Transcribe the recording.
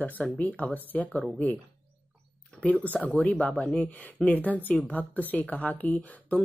दर्शन भी अवश्य करोगे। फिर उस अघोरी बाबा ने निर्धन शिव भक्त से कहा कि तुम